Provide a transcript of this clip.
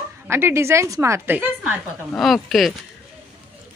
అంటే డిజైన్స్ మారుతాయి. డిజైన్స్ మారిపోతా ఉంటాయి. ఓకే.